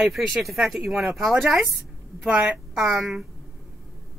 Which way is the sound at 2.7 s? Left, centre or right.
Centre.